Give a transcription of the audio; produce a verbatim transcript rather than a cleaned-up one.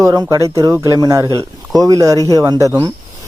இருவரும் கடைத்தெருவு கிளம்பினார்கள். கோவில் அருகே வந்ததும்.